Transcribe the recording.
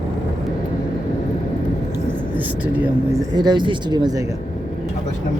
Stadium, এটা হচ্ছে স্টেডিয়ামের জায়গা। 27 নম্বর।